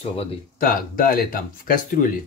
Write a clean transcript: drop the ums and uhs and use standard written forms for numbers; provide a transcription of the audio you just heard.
Воды. Так, далее там в кастрюле.